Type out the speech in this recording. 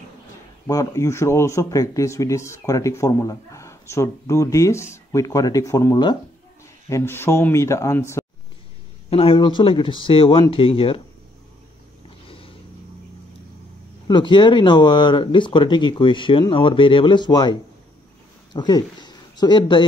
But you should also practice with this quadratic formula. So do this with quadratic formula and show me the answer. And I would also like to say one thing here. Look here in our this quadratic equation, our variable is y. Okay, so at the